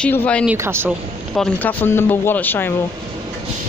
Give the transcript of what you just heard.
Shield via Newcastle, departing platform number 1 at Shiremoor.